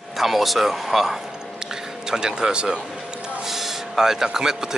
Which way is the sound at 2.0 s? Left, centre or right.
Centre.